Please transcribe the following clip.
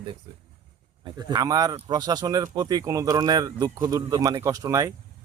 আমার প্রশাসনের প্রতি কোনো ধরনের দুঃখ মানে কষ্ট নাই।